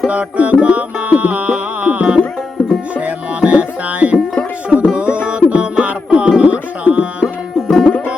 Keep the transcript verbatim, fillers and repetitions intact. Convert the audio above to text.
গমন, সে মনে চায় শুধু তোমার পরশন।